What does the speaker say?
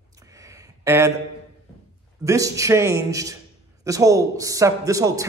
And this changed, this whole